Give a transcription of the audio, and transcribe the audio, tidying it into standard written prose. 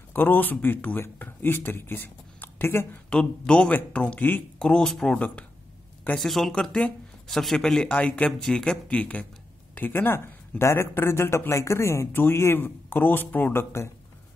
Cross B2 vector, इस तरीके से, ठीक है। तो दो वेक्टरों की क्रॉस प्रोडक्ट कैसे सोल्व करते हैं? सबसे पहले i cap j cap k cap, ठीक है ना, direct result apply कर रहे हैं। जो ये क्रॉस प्रोडक्ट है।